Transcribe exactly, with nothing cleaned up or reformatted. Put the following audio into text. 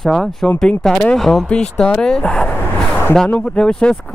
Așa, și o împing tare. O împingi tare. Dar nu reușesc.